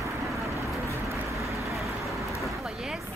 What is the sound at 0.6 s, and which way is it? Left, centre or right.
Vehicle, right.